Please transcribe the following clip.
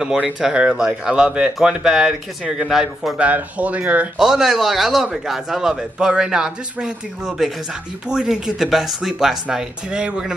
The morning to her, like, I love it. Going to bed, kissing her goodnight before bed, holding her all night long. I love it, guys. I love it. But right now, I'm just ranting a little bit because your boy didn't get the best sleep last night. Today, we're gonna